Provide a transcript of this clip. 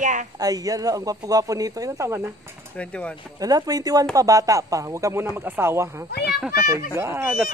Ayan, ang gwapo-gwapo nito. Ilang taon ka na? 21 po. Ala, 21 pa, bata pa. Huwag ka muna mag-asawa, ha? Ayan.